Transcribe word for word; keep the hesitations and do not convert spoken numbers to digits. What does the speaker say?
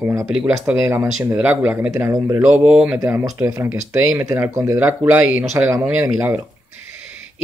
Como en la película esta de la mansión de Drácula, que meten al hombre lobo, meten al monstruo de Frankenstein, meten al conde Drácula y no sale la momia de milagro.